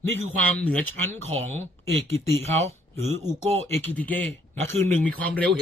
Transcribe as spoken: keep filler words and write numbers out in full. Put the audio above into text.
นี่คือความเหนือชั้นของเอกกิติเขาหรืออูโกเอกิติเก้นะคือหนึ่งมีความเร็ว